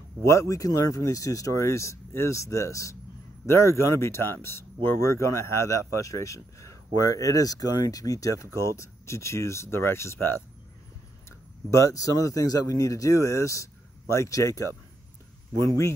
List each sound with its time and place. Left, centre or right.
0.2 s speech: left
11.7 s speech: left
15.5 s speech: right